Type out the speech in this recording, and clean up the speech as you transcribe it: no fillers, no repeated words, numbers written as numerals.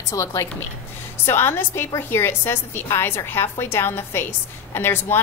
To look like me. So on this paper here, it says that the eyes are halfway down the face and there's one